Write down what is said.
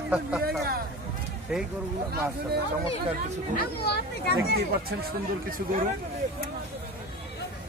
এই গরুগুলো মাশাআল্লাহ চমৎকার কিছু গরু, দেখতেই পাচ্ছেন সুন্দর কিছু গরু।